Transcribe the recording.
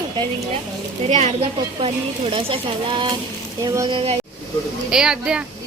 मोठा निघला तरी अर्धा पप्पांनी थोडासा खाला. हे बघा काय. ए आद्या.